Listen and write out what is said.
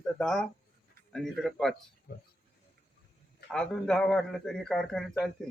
तर 10 आणि इकडे 5, अजून 10 वाढलं तरी कारखाने चालतील.